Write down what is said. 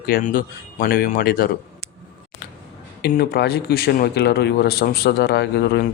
ಎಂದು ಮನವಿ ಮಾಡಿದರು. ಇನ್ನು ಪ್ರಾಸಿಕ್ಯೂಷನ್ ವಕೀಲರು ಇವರು ಸಂಸದರಾಗಿರುವುದರಿಂದ.